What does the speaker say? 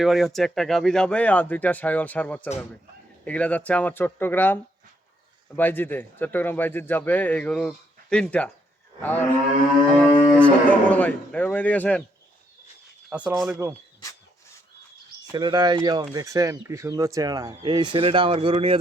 Delivery হচ্ছে একটা গাভী যাবে আর দুইটা সাইওয়াল সার বাচ্চা যাবে। এগুলা যাচ্ছে আমার চট্টগ্রাম বাইজিতে, চট্টগ্রাম বাইজিদ যাবে এই গরু তিনটা। আর আমার সদ্য বড় ভাই, ড্রাইভার ভাই এদিকে আসেন। আসসালামু আলাইকুম। ছেলেটা ইয়ং, দেখছেন কি সুন্দর চেহারা। এই ছেলেটা আমার গরু নিয়ে।